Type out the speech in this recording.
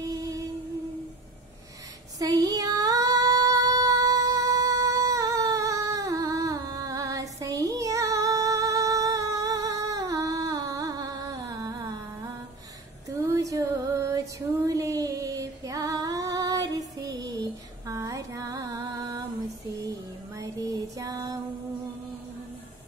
सैया सैया तू जो छू ले प्यार से आराम से मर जाऊं।